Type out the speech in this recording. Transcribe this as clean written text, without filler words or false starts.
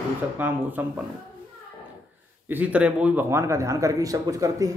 सब काम हो, संपन्न हो। इसी तरह वो भी भगवान का ध्यान करके सब कुछ करती है।